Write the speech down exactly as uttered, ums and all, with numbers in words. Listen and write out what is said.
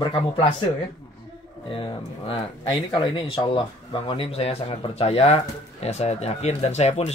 Berkamuflase ya. Ya, nah, ini kalau ini insya Allah Bang Onim saya sangat percaya, ya saya yakin, dan saya pun.